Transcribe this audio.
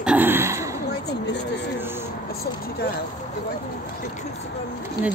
Until the waiting list is sorted out, because of